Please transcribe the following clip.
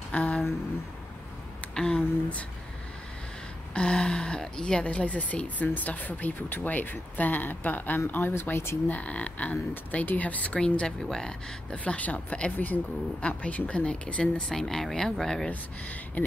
Yeah, there's loads of seats and stuff for people to wait for there, but I was waiting there, and they do have screens everywhere that flash up for every single outpatient clinic. It's in the same area, whereas in